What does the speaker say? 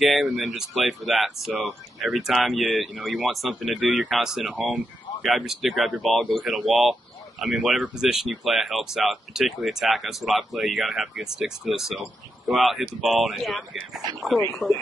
Game and then just play for that. So every time you want something to do, you're kind of sitting at home, grab your stick, grab your ball, go hit a wall. I mean, whatever position you play, it helps out, particularly attack. That's what I play. You got to have good stick skills. So go out, hit the ball, and enjoy the game. Cool.